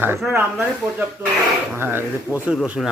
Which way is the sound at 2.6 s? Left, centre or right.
Centre.